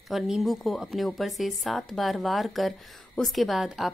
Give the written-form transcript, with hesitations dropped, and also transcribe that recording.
और नींबू को अपने ऊपर से 7 बार वार कर उसके बाद आप।